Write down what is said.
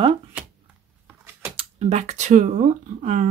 Back to.